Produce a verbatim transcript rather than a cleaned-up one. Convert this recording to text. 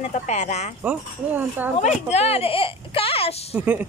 Ano to, pera? Oh, ano yan? Oh my God! Eh, cash!